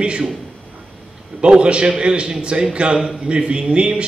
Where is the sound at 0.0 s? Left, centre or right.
Right.